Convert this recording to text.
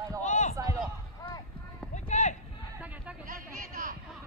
サイド。